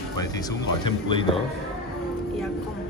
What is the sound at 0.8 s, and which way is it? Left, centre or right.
Speech, centre.